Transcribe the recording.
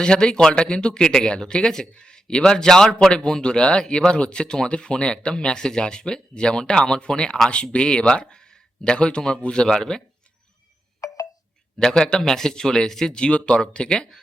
সাথেই কলটা কিন্তু কেটে গেল, ঠিক আছে। এবার যাওয়ার পরে বন্ধুরা, এবার হচ্ছে তোমাদের ফোনে একটা মেসেজ আসবে, যেমনটা আমার ফোনে আসবে। এবার দেখোই তোমরা বুঝতে পারবে। দেখো একটা মেসেজ চলে এসেছে জিওর তরফ থেকে।